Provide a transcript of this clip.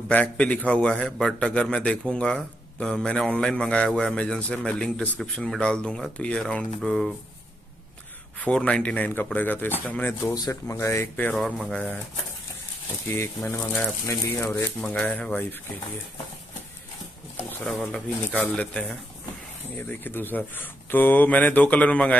Back पे लिखा हुआ है, बट अगर मैं देखूंगा तो मैंने ऑनलाइन मंगाया हुआ है अमेजन से, मैं लिंक डिस्क्रिप्शन में डाल दूंगा। तो ये अराउंड 499 का पड़ेगा। तो इसका मैंने दो सेट मंगाया, एक पेयर और मंगाया है, क्योंकि एक मैंने मंगाया अपने लिए और एक मंगाया है वाइफ के लिए। दूसरा वाला भी निकाल लेते हैं। ये देखिए दूसरा, तो मैंने दो कलर में मंगाया।